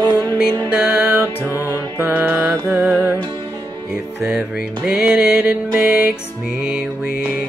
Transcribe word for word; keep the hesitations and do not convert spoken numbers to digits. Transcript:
Hold me now, don't bother. If every minute it makes me weak.